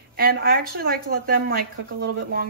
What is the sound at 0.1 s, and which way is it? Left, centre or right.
Speech, right.